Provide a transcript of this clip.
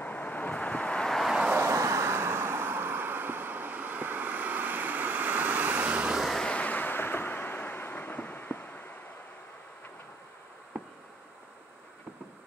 (no speech)